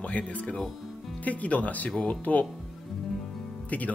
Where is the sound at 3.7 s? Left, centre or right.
Left.